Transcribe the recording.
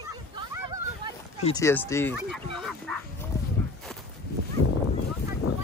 PTSD.